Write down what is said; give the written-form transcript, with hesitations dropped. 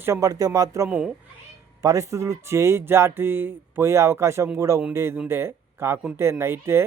వర్షం పడితే మాత్రము పరిస్థితులు చేయి జాటి పోయే అవకాశం కూడా ఉండేది ఉండే. కాకుంటే నైటే.